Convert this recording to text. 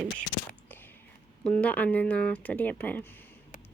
Bunda annenin anahtarı yaparım.